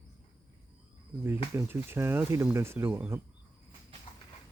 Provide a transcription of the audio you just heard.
ดีครับยามเช้าๆที่ดำเนินสะดวกครับ